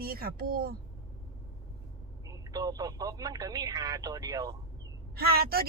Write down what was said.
ดีค่ะปู่ ตัวประกบมันก็มีหาตัวเดียว หาตัว